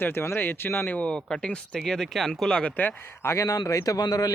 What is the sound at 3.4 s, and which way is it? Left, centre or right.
Speech, left.